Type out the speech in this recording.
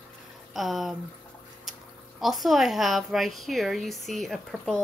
Also, I have right here, you see a purple